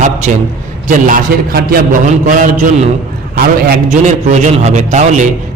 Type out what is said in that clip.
ভাবছেন যে লাশের খাটিয়া বহন করার জন্য আরও একজনের প্রয়োজন হবে, তাহলে।